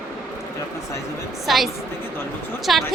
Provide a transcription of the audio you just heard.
এটা আপনার সাইজ হবে 4 Size। বছর থেকে 10 বছর। 4।